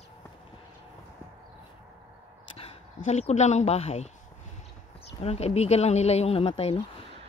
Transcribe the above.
Sa likod lang ng bahay. Parang kaibigan lang nila yung namatay, no?